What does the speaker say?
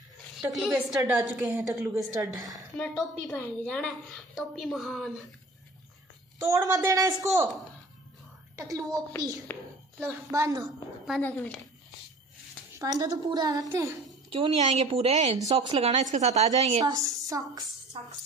टकलू के स्टड आ चुके हैं, टकलू के स्टड। मैं टोपी पहन के जाना है, टोपी महान। तोड़ मत देना इसको। टकलू ओपी। लो बांधो, बांधो के बेटा, बांधो तो पूरा आते हैं। क्यों नहीं आएंगे पूरे? सॉक्स लगाना इसके साथ आ जाएंगे। सॉक्स।